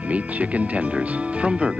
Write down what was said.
Meat chicken tenders from Burger.